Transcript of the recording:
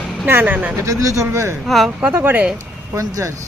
না না না। এটা দিলে চলবে? হ্যাঁ, কত করে? 50।